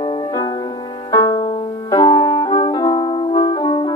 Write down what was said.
(no speech)